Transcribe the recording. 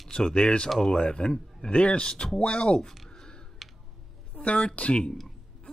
So there's 11. There's 12. 13.